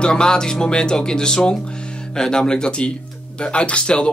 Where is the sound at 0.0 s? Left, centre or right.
Left.